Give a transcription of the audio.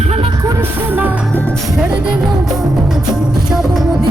হেলা করিস না, ছেড়ে দে নৌকা মাঝি, যাবো।